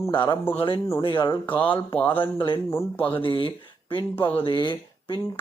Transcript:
நரம்புகளின் நுனிகள் கால் பாதங்களின் முன்பகுதி, பின்பகுதி, பின்.